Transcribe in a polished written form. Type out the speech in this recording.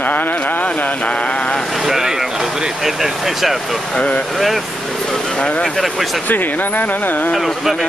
Na, na, na, na, na. L'operetta. Esatto. Ed era questa. Sì, na, na, na, na. Allora, va bene.